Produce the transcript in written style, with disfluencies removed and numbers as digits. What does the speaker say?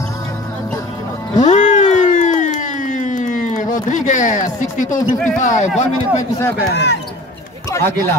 Uy! Rodriguez, 62-55, 1 minute 27. Aguila.